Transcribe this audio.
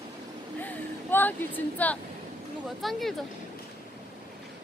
와, 길 진짜 이거 뭐야, 짱 길죠?